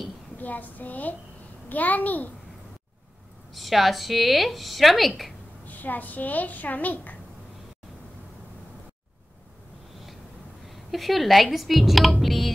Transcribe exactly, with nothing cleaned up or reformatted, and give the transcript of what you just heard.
ज्ञ से ज्ञानी। श से श्रमिक। श से श्रमिक। If you like this video, please.